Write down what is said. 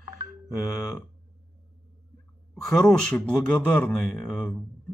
Хороший, благодарный.